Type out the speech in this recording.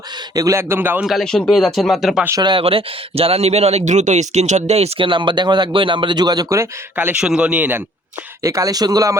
এগুলো একদম gown collection পেয়ে যাচ্ছেন মাত্র 500 টাকা করে। যারা নেবেন অনেক দ্রুত স্ক্রিনশট দিয়ে স্ক্রিন নাম্বার দেখা থাকবে, ওই নাম্বারে যোগাযোগ করে কালেকশনগুলো নিয়ে নেন। এই কালেকশনগুলো।